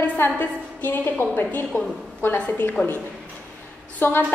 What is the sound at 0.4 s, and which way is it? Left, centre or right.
A woman's voice, left.